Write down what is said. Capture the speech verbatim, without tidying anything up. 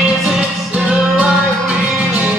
Is it who I really